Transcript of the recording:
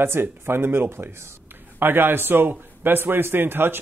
That's it. Find the middle place. All right, guys, so best way to stay in touch